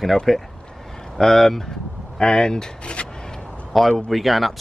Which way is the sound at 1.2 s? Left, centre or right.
Centre.